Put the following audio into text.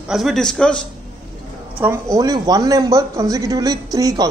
As we discussed, from only one number consecutively three calls.